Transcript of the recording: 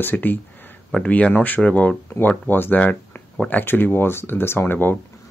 City, but we are not sure about what was that, what actually was the sound about.